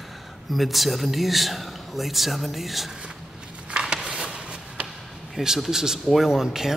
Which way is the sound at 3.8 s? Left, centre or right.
Centre.